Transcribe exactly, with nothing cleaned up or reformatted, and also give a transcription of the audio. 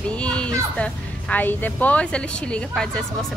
Entrevista, aí depois eles te ligam para dizer se você